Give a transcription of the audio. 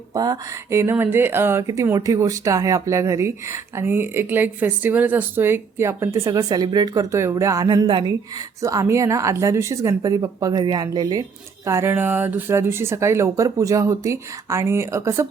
बाप्पा येणं म्हणजे किती मोठी गोष्ट आहे आपल्या घरी आणि एक लाईक फेस्टिवलच असतो एक, की आपण ते सगळं सेलिब्रेट करतो एवढ्या आनंदाने. सो आम्ही आहे ना आदल्या दिवशीच गणपती बाप्पा घरी आणलेले, कारण दुसऱ्या दिवशी सकाळी लवकर पूजा होती आणि कसं.